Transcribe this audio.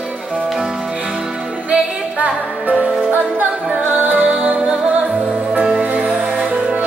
매일 밤 언덕 너머로.